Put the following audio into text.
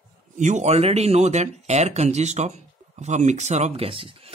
You already know that air consists of a mixture of gases.